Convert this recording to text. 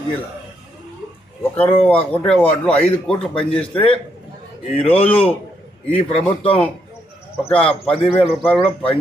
ఒకటే వార్డులో 5 కోట్లు పనిచేస్తే ఈరోజు ఈ ప్రభుత్వం ఒక 10,000 రూపాయలు కూడా పని.